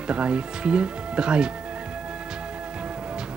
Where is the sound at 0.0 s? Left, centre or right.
Right.